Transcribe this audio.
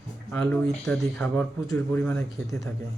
আলু ইত্যাদি খাবার প্রচুর পরিমাণে খেতে থাকে।